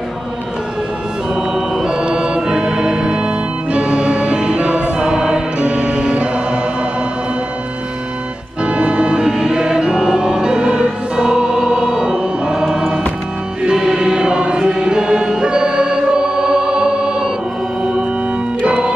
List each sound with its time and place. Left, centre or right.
1.3 s organ: centre
8.6 s choir: right
13.7 s music: centre
18.7 s music: right